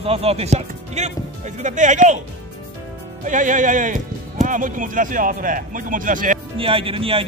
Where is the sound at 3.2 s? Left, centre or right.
Right.